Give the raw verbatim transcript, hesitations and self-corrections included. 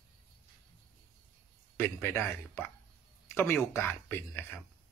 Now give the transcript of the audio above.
เป็นไปได้หรือเปล่า ก็มีโอกาสเป็นนะครับ